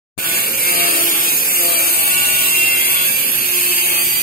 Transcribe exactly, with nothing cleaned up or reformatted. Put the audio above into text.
(no speech)